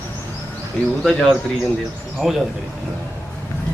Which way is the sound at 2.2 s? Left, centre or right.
Centre.